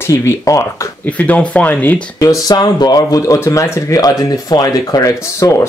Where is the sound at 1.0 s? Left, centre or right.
Centre.